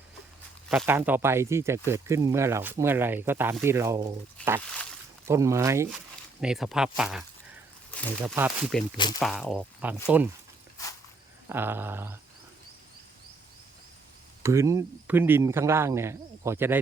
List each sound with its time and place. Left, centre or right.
0.7 s speech: centre
5.2 s speech: centre
9.0 s speech: centre
9.2 s speech: centre
11.4 s speech: centre
14.4 s speech: centre